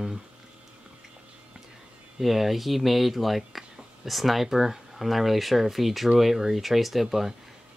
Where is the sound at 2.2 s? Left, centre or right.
Centre.